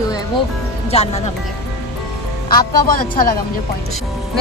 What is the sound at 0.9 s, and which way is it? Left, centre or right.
Speech, left.